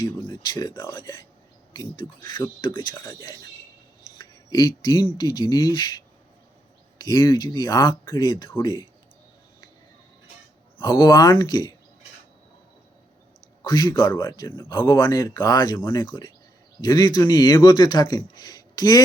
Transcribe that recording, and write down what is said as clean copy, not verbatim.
জীবনে ছেড়ে দেওয়া যায়, কিন্তু সত্যকে ছাড়া যায় না। এই তিনটি জিনিস কেউ যদি আঁকড়ে ধরে ভগবানকে খুশি করবার জন্য, ভগবানের কাজ মনে করে যদি তিনি এগোতে থাকেন, কে